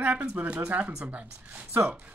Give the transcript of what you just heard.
Happens, but it does happen sometimes. So.